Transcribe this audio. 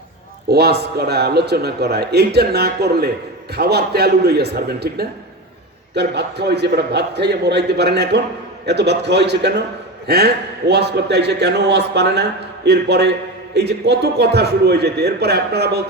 ওয়াজ করা, আলোচনা করা, এইটা না করলে খাওয়ার তেল উড়াইয়া ছাড়বেন, ঠিক না? তার ভাত খাওয়াইছে, এবার ভাত খাইয়া মরাইতে পারেন এখন, এত ভাত খাওয়াইছে কেন? হ্যাঁ, ওয়াজ করতে আইসে কেন ওয়াজ পারে না? এরপরে এই যে কত কথা শুরু হয়ে যেত। এরপরে আপনারা বলতেন।